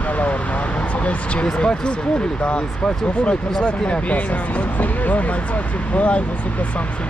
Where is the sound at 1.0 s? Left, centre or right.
Left.